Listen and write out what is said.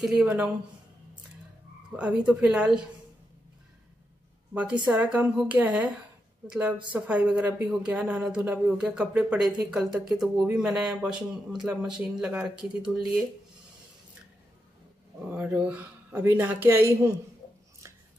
के लिए बनाऊं। तो अभी तो फ़िलहाल बाकी सारा काम हो गया है, मतलब सफाई वगैरह भी हो गया, नहाना धोना भी हो गया। कपड़े पड़े थे कल तक के, तो वो भी मैंने वॉशिंग मतलब मशीन लगा रखी थी, धुल लिए। और अभी नहा के आई हूँ।